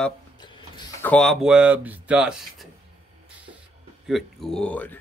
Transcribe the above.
Up. Cobwebs, dust. Good Lord.